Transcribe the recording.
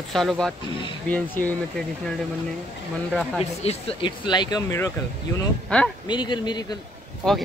सालों बाद BNCU में ट्रेडिशनल डे मन रहा है। It's like a miracle, you know? हाँ? Miracle, miracle. Okay.